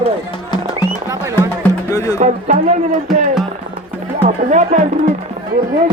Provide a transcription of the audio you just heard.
पंचांना विनंती आहे की आपल्या बाउंड्रीत निर्णय.